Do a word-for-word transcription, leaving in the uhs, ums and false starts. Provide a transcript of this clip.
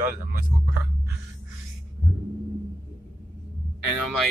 That much, bro. And I'm like,